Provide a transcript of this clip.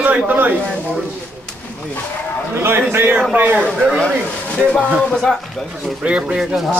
Tuloy, tuloy. Tuloy, prayer, prayer. Hindi ba ako basa? Prayer, prayer ka.